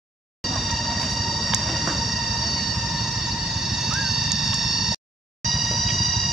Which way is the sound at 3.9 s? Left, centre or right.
Centre.